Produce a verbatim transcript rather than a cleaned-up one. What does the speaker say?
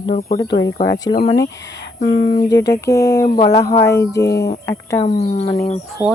করে তৈরি করা ছিল, মানে যেটাকে বলা হয় যে একটা মানে ফল।